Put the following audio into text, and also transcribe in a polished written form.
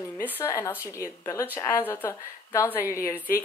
Niet missen. En als jullie het belletje aanzetten, dan zijn jullie er zeker.